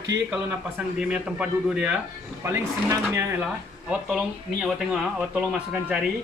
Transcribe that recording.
Okey, kalau nak pasang dia punya tempat duduk dia, paling senangnya ialah awak tolong ni, awak tengok ah, awak tolong masukkan jari.